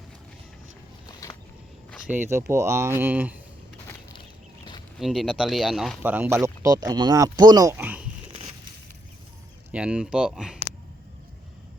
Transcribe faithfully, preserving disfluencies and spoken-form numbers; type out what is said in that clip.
So ito po ang hindi natalian, oh, parang baluktot ang mga puno. Yan po.